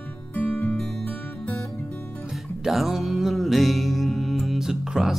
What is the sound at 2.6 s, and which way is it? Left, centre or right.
Music, centre.